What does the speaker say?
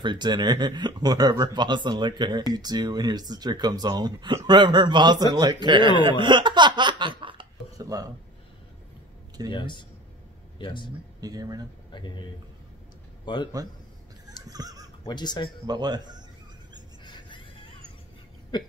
For dinner, Rubber Balls and Liquor. You too when your sister comes home. Rubber Balls and Liquor. Ew. Is it loud? Can you hear me? Yes. Yes. You can hear me now? I can hear you. What? What? What'd you say? About what?